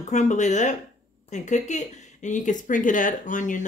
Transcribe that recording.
Crumble it up and cook it, and you can sprinkle that on your